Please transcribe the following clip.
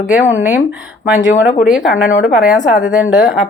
ഉണ്ണിയും മഞ്ജുവും കൂടെ കൂടി കണ്ണനോട് പറയാൻ സാധ്യതയുണ്ട്.